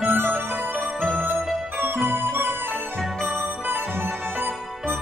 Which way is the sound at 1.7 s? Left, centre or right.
Right.